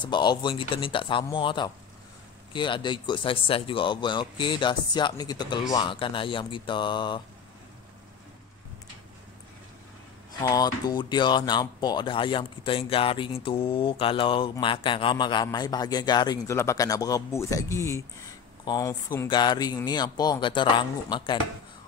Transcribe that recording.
Sebab oven kita ni tak sama tau. Okey, ada ikut saiz-saiz juga oven. Okey, dah siap ni, kita keluarkan ayam kita. Ha, tu dia, nampak dah ayam kita yang garing tu. Kalau makan ramai-ramai, bahagian garing tu lah bakal nak berebut lagi. Confirm garing ni apa orang kata rangup makan.